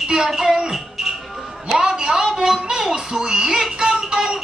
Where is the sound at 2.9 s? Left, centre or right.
Right.